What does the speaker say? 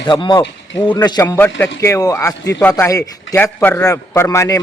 धम्म पूर्ण 100% अस्तित्वात आहे. त्याचप्रमाणे.